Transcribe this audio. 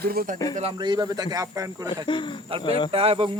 দুর্বল থাকে, তাহলে আমরা এইভাবে তাকে আপ্যায়ন করে থাকি। তার পেটটা এবং।